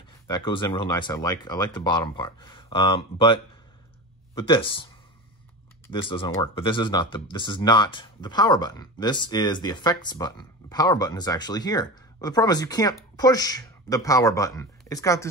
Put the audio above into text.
That goes in real nice. I like the bottom part. But this doesn't work. But this is not the power button. This is the effects button. The power button is actually here. But the problem is you can't push the power button. It's got this